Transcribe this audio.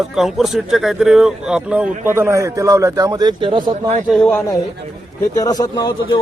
अंकुर सीडचे काहीतरी आपलं उत्पादन आहे ते लावलं आहे. त्यामध्ये एक 13-7 नावाचं हे वाहन आहे. हे 13-7 नावाचं जे